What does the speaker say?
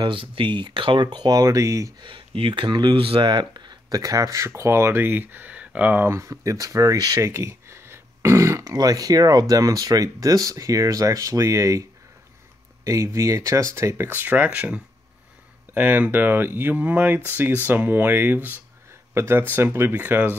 The color quality, you can lose that. The capture quality, it's very shaky. Like here, I'll demonstrate. This here is actually a VHS tape extraction, and you might see some waves, but that's simply because